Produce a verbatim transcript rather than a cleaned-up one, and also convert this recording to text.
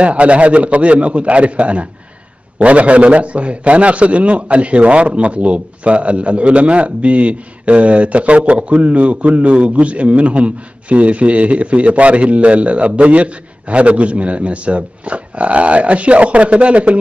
على هذه القضية ما كنت أعرفها أنا. واضح ولا لا؟ صحيح. فأنا أقصد أنه الحوار مطلوب، فالعلماء بتقوقع كل كل جزء منهم في في في إطاره الضيق، هذا جزء من من السبب. أشياء أخرى كذلك.